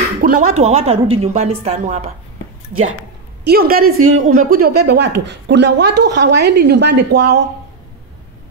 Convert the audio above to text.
Kuna watu hawatarudi nyumbani Stano hapa. Ja. Hiyo gari si umekuja ubebe watu. Kuna watu hawaendi nyumbani kwao.